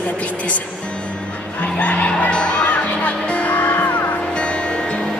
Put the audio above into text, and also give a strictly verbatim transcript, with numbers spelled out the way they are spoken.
La tristeza.